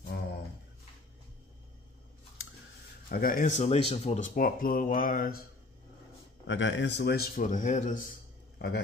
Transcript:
I got insulation for the spark plug wires. I got insulation for the headers. I got